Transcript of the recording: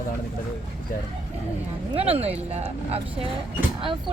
നിങ്ങളുടെ ഒരു വിചാരം? അങ്ങനൊന്നുമില്ല. പക്ഷേ.